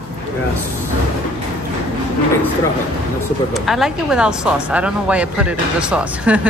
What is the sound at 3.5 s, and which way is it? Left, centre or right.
Speech, centre.